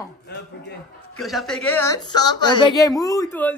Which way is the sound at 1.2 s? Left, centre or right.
Centre.